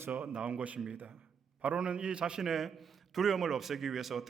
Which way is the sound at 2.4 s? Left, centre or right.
Centre.